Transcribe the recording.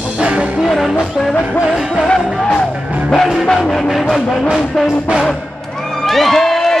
Aunque me quiera no te da cuenta. Ven mañana y vuélvelo a intentar.